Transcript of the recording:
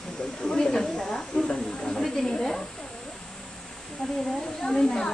降りてみたら？降りてみる？降りる？降りない。